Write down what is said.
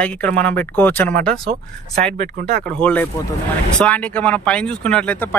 ఇక్కడ మనం పెట్టుకోవచ్చు అనమాట. సో సైడ్ పెట్టుకుంటే అక్కడ హోల్డ్ అయిపోతుంది మనకి. సో అండ్ ఇక్కడ మనం పైన చూసుకున్నట్లయితే.